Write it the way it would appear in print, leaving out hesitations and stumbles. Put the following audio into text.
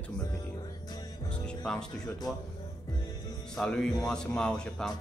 Toutes mes vidéos. Parce que je pense toujours à toi. Salut, moi c'est Mao, je pense.